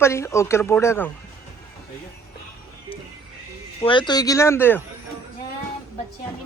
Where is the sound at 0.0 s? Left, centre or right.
Centre.